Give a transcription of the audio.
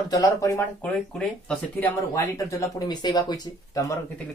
ଜଳର ପରିମାଣ 20 20, ତ ସେଥିରେ ଆମର 1 ଲିଟର ଜଳ ପୁଣି ମିଶେଇବା କହିଛି। ତ ଆମର କେତେ?